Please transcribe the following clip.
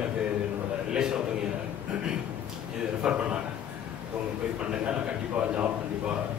எனக்கு என்னோட ரிலேஷன் ஒருத்தவங்க இது ரெஃபர் பண்ணாங்க. உங்க போய் பண்ணுங்க, நான் கண்டிப்பாக ஜாப் கண்டிப்பாக.